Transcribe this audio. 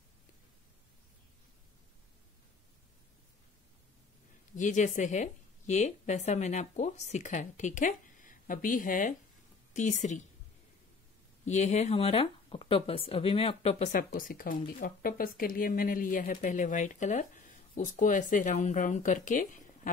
ये जैसे है ये वैसा मैंने आपको सिखाया, ठीक है। अभी है तीसरी, ये है हमारा ऑक्टोपस। अभी मैं ऑक्टोपस आपको सिखाऊंगी। ऑक्टोपस के लिए मैंने लिया है पहले व्हाइट कलर, उसको ऐसे राउंड राउंड करके।